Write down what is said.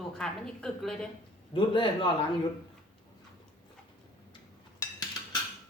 ขาดมันนี่กึกเลยเด้ หยุดเลยล้อหลังหยุด